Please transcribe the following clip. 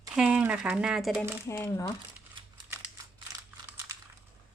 แห้งนะคะ หน้าจะได้ไม่แห้งเนาะ